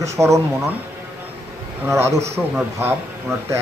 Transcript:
স্মরণ মনন, ওনার আদর্শ, ওনার ভাব, ওনার ত্যাগ।